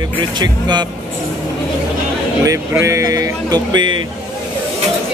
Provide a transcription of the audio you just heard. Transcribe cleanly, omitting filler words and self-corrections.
Libre check-up, libre tupi.